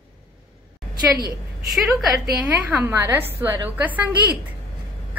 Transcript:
चलिए शुरू करते हैं हमारा स्वरों का संगीत।